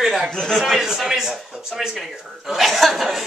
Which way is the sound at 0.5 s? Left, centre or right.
Centre.